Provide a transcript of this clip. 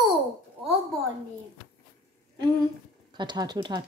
Kha tha thu tha.